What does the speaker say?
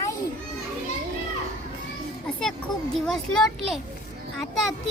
नाही. असे खूप दिवस लोटले. आता ती.